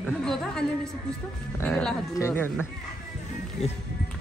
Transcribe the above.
केही नै हुन्न।